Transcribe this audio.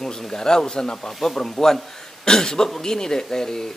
Ngurus negara, urusan apa-apa perempuan. Sebab begini deh, kayak di.